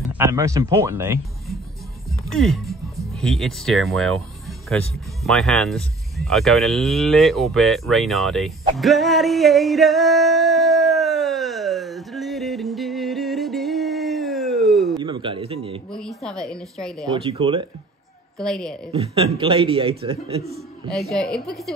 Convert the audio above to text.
And most importantly, heated steering wheel, because my hands are going a little bit Reynardy. Gladiators! You remember Gladiators, didn't you? We used to have it in Australia. What do you call it? Gladiators. Gladiators. Okay, because it